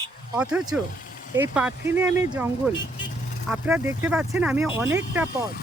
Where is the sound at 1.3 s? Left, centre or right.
Centre.